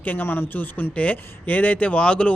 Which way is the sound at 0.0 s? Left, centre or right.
Left.